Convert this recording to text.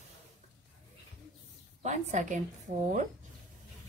Once again 4.